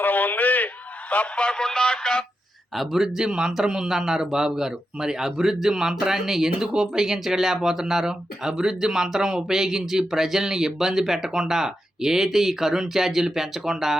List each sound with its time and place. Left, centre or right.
0.0 s a sound: left
1.4 s speech: left
2.7 s speech: centre